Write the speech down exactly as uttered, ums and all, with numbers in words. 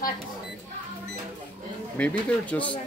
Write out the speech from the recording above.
Maybe they're just